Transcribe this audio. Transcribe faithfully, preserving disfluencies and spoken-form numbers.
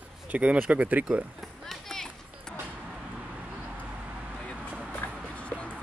Čekaj, imaš kakve trikove?